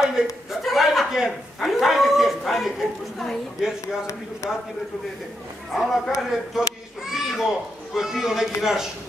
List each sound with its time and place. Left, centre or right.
0.0 s a man's voice: centre
0.6 s a sound: centre
4.4 s a man's voice: left
5.7 s a man's voice: centre
6.1 s a man's voice: centre